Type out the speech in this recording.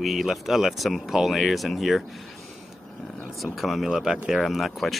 I left some pollinators in here. Some chamomilla back there. I'm not quite